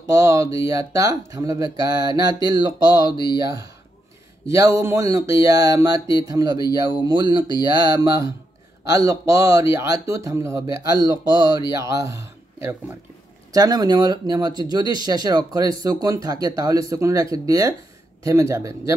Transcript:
কাদিয়াতা থামলে হবে কানাতিল কাদিয়াহ। ইয়াউমুল কিয়ামাতি থামলে হবে ইয়াউমুল কিয়ামাহ। আল কারিআতু থামলে হবে আল কারিআহ, এরকম আর কি। 4 নম্বর নিয়ম হচ্ছে যদি শেষের অক্ষরে সুকুন থাকে তাহলে সুকুন রেখে দিয়ে থেমে যাবেন।